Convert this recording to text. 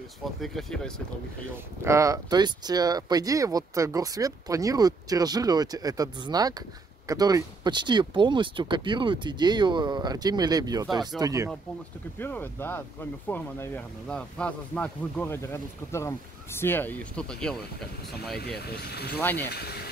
Сфотографировать этого Михаила. То есть, по идее, вот Горсовет планирует тиражировать этот знак, который почти полностью копирует идею Артемия Лебедева, да, то есть студии. Она полностью копирует, да, кроме формы, наверное, да, фраза «знак в городе», рядом с которым все и что-то делают, как бы сама идея, то есть желание.